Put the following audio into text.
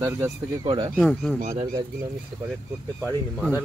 Mother গাছ থেকে করা, মাদার গাছগুলো আমি সেপারেট করতে পারিনি। মাদার।